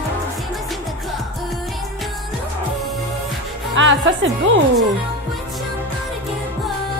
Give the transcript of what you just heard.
Ah, ça c'est beau.